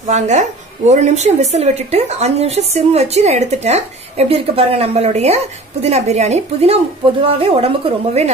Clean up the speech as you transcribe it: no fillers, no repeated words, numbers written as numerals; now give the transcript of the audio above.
வாங்க, ஒரு நிமிஷம் விசில் விட்டுட்டு 5 நிமிஷம் சிம் வச்சு நான் எடுத்துட்டேன். எப்படி இருக்கு பாருங்க நம்மளுடைய புதினா பிரியாணி. புதினா பொதுவாகவே உடம்புக்கு ரொம்பவே